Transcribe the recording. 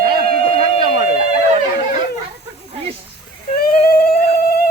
ইস।